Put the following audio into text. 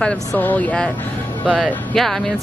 Of Seoul yet, but yeah, I mean, it's